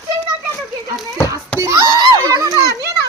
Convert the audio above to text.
না কেন কে জানে? আস্তে। নিয়ে নাও।